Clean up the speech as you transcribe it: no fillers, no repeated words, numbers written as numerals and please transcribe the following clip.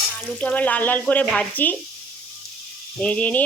আলুটা আবার লাল লাল করে ভাজছি, ভেজে নিয়ে।